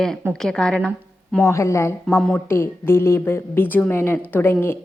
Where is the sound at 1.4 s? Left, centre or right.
Left.